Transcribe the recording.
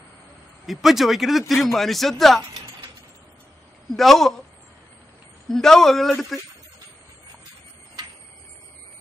ഇപ്പൊ ചോദിക്കണത് ഇത്തിരി മനുഷ്യത്താ. ഉണ്ടാവോ? ഉണ്ടാവോ നിങ്ങളടുത്ത്?